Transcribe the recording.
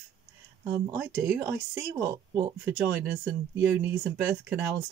I do. I see what vaginas and yonis and birth canals